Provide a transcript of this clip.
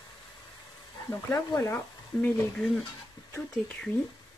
Donc là voilà, mes légumes, tout est cuit.